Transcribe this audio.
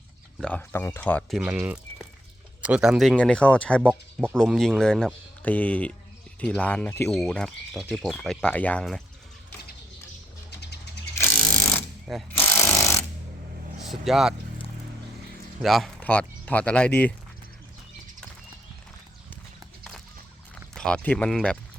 เดี๋ยวต้องถอดที่มัน โอ้ตามจริงอันนี้เขาใช้บล็อกลมยิงเลยนะครับ ที่ร้านนะที่อู่นะครับ ตอนที่ผมไปปะยางนะ สุดยอด เดี๋ยวถอดอะไรดี ถอดที่มันแบบ